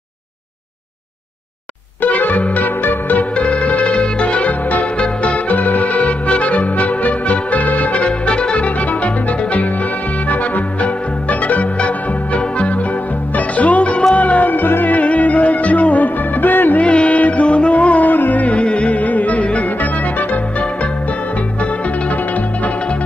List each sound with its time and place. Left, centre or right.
2.0 s music: left
3.3 s music: left
13.6 s music: left
16.8 s music: left